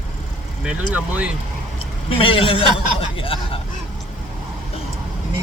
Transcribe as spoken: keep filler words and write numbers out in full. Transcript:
Melon amoy. Melon amoy.